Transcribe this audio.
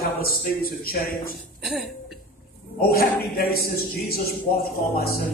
How much things have changed. Oh, happy day since Jesus washed all my sins.